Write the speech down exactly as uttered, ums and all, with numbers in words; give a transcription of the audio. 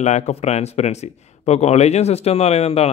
Lack of transparency. ഇപ്പോൾ collegium system എന്ന് പറയുന്നത് എന്താണ്?